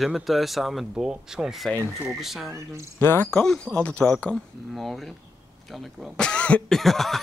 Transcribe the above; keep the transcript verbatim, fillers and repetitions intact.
Gymmen thuis samen met Bo is gewoon fijn. Moeten we ook eens samen doen. Ja, kom. Altijd welkom. Morgen kan ik wel. Ja.